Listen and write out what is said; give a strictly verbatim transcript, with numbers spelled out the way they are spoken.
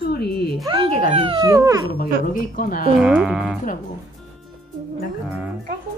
이 한 개가 아니고 기형적으로 막 여러 개 있거나 아. 그렇더라고. 난 아.